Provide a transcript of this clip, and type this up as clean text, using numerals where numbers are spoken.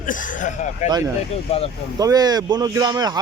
তাই না? বাজার কম। তবে বনগ্রামের।